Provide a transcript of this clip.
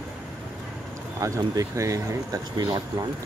आज हम देख रहे हैं touch me not plant.